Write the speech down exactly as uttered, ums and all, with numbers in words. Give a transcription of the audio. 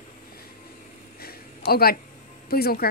Oh god. Please don't crash.